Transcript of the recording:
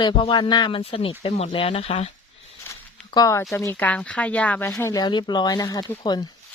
เลยเพราะว่าหน้ามันสนิทไปหมดแล้วนะคะ ก็จะมีการฆ่าหญ้าไปให้แล้วเรียบร้อยนะคะ ทุกคน